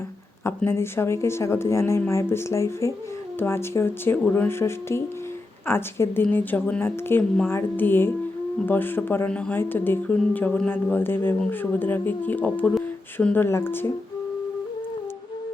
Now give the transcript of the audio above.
আপনাদের সবাইকে স্বাগত জানাই মায়াপুস লাইফে। তো আজকে হচ্ছে উড়ন ষষ্ঠী। আজকের দিনে জগন্নাথকে মার দিয়ে বস্ত্র পরানো হয়। তো দেখুন জগন্নাথ, বলদেব এবং সুভদ্রাকে কি অপরূপ সুন্দর লাগছে।